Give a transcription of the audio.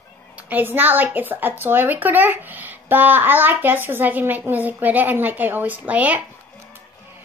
It's not like it's a toy recorder, but I like this because I can make music with it and like I always play it.